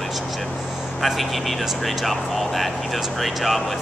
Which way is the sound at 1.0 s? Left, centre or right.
Centre.